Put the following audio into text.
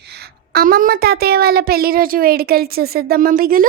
అమ్మమ్మ తాతయ్య వాళ్ళ పెళ్లి రోజు వేడుకలు చూసేద్దామా బిగులు.